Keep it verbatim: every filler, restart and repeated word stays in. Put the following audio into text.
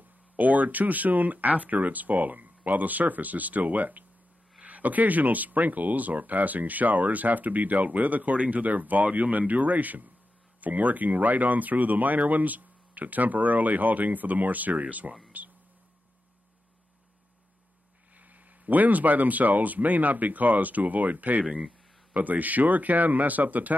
or too soon after it's fallen, while the surface is still wet. Occasional sprinkles or passing showers have to be dealt with according to their volume and duration, from working right on through the minor ones to temporarily halting for the more serious ones. Winds by themselves may not be cause to avoid paving, but they sure can mess up the